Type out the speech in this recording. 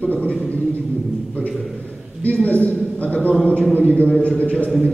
Кто-то хочет объединить их в Точка. Бизнес, о котором очень многие говорят, что это частный.